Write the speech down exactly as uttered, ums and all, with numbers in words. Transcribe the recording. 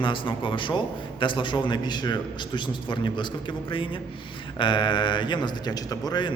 У нас наукове шоу, Тесла шоу — найбільше штучно створені блискавки в Україні. Е, є в нас дитячі табори.